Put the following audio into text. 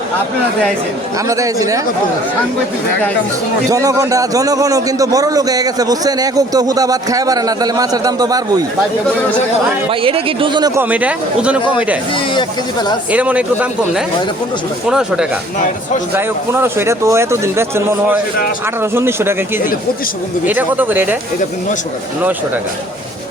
আপনারা দেখাইছেন। আমরা দেখেছি না, জনগণও কিন্তু বড় লোক হয়ে গেছে, বুঝছেন? একক তো হুদা ভাত খায় পারে না, তাহলে মাছের দাম তো বাড়বই। ভাই, এটা কি দুজনে কম? এটা ওজনে কম? এটা 1 কেজি প্লাস। এটা মনে হয় একটু দাম কম না? 1500 টাকা। তো যাই হোক, 1500। এটা তো এতদিন বেচছেন মনে হয় 1800 1900 টাকা কেজি। 2500। এটা কত করে? এটা? এটা আপনি 900 টাকা। 900 টাকা।